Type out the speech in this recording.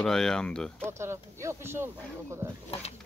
Ayağındı. O tarafı. Yok, bir şey olmaz o kadar.